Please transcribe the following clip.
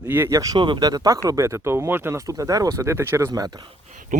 Якщо ви будете так робити, то ви можете наступне дерево садити через метр. Тому